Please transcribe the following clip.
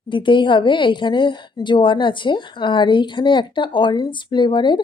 দিতেই হবে। এইখানে জোয়ান আছে, আর এইখানে একটা অরেঞ্জ ফ্লেভারের।